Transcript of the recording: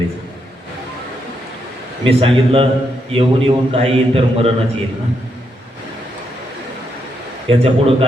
मी सांगितलं, येऊन येऊन काय येईल तर मरणच येईल ना, याच्या पुढं काय?